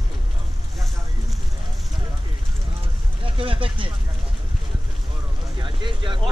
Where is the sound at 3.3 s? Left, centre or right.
Right.